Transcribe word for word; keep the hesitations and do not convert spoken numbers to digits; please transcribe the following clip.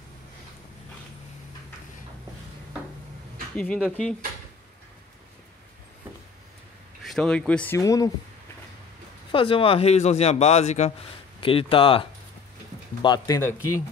E vindo aqui, estamos aqui com esse Uno. Fazer uma revisãozinha básica, que ele tá batendo aqui.